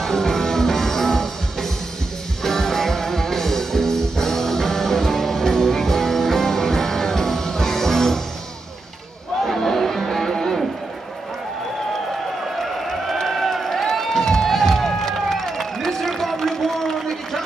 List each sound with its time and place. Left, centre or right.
0.0 s music: centre
9.4 s crowd: centre
12.5 s run: centre